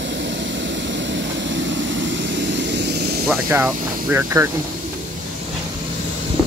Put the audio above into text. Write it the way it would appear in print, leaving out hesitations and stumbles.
Blackout rear curtain.